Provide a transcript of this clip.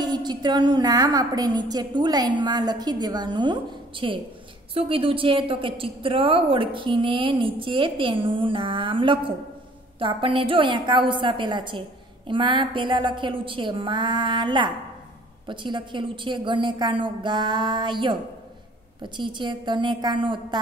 એ ચિત્રનું નામ આપણે નીચે ટુ લાઇનમાં લખી દેવાનું છે. શું કીધું છે? તો કે ચિત્ર ઓળખીને નીચે તેનું નામ લખો. તો આપણને જો અહીંયા કાઉસ આપેલા છે, એમાં પહેલાં લખેલું છે માલા, પછી લખેલું છે ગનેકાનો ગાય, પછી છે તનેકાનો.